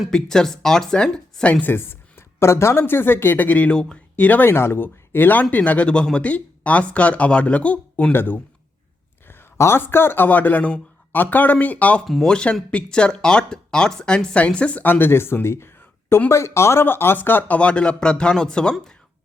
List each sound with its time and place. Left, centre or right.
0.1 s speech: centre
1.6 s speech: left
4.4 s speech: left
8.1 s speech: left
12.0 s speech: centre
12.3 s speech: centre; by 16.8 s left
16.8 s speech: left
17.6 s speech: centre